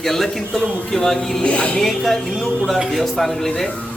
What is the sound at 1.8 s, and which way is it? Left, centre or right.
A man's voice, centre.